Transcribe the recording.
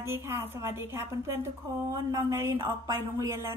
สดีค่ะ สวัสดีค่ะเพื่อนๆทุกคน น้องนารินออกไปโรงเรียนแล้ว